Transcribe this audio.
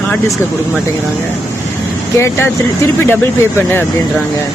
Heart டிஸ்கை கொடுக்க மாட்டேங்கிறாங்க. கேட்டால் திருப்பி டபுள் பே பண்ணு அப்படின்றாங்க.